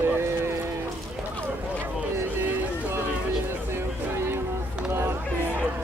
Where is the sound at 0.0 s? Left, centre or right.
Right.